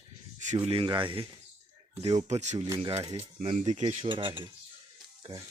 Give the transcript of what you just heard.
शिवलिंग आहे, देवपत शिवलिंग आहे, नंदिकेश्वर आहे. काय.